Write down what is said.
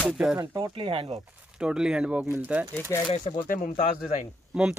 Totally handwork, totally handwork मिलता है। एक आएगा, इसे बोलते हैं मुमताज डिजाइन।